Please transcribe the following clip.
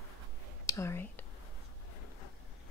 All right.